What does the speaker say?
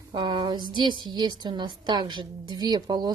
Здесь есть у нас также две полоски.